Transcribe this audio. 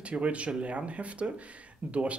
Theoretische Lernhefte durch